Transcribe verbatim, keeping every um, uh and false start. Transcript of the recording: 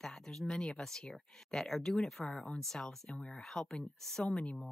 that. There's many of us here that are doing it for our own selves, and we are helping so many more.